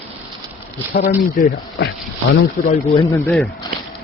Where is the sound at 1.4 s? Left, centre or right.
Left.